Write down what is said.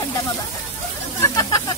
Ganda mabasa.